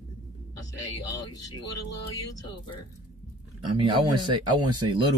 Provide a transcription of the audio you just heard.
I said, oh, she with a little YouTuber. I mean, I wouldn't say little.